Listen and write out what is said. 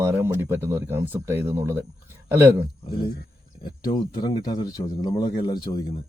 മാറാൻ വേണ്ടി പറ്റുന്ന ഒരു കൺസെപ്റ്റ് ഇതെന്നുള്ളത് അല്ലേ അരുൺ? അതിൽ ഏറ്റവും ഉത്തരം കിട്ടാത്തൊരു ചോദ്യം നമ്മളൊക്കെ എല്ലാവരും ചോദിക്കുന്നത്.